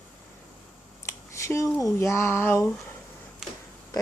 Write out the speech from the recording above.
ชื่อยาว